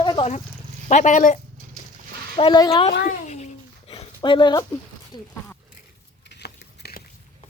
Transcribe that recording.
ไปก่อนครับ ไปไปกันเลย ไปเลยครับ ไปเลยครับ